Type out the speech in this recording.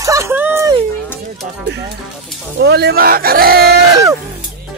Huli mga Karylle!